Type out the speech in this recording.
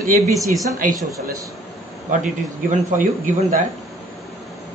ABC is an isosceles. What it is given for you? Given that.